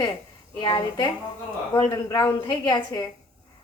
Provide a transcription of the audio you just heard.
એ આ રીતે golden brown થઈ ગયા છે.